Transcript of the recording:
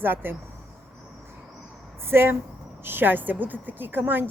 Це щастя, бути в такій команді.